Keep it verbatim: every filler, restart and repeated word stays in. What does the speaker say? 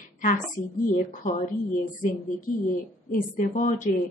تحصیلی، کاری، زندگی، ازدواج.